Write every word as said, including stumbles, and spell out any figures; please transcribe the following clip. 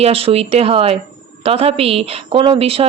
শুইতে হয়। তথাপি কোনো বিষয়।